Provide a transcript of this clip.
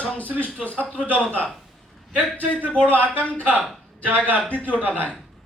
সংশ্লিষ্ট ছাত্র জনতা, এর চাইতে বড় আকাঙ্ক্ষার জায়গা দ্বিতীয়টা নাই।